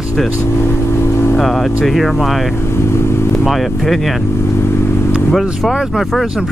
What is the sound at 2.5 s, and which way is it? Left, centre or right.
Speech, left.